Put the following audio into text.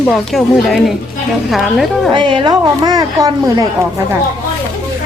บอกเจ้ามือใดนี่อยากถามเลยเด้อ ไอ้เราออกมาก่อนมือเลขออกแล้วจ้ะ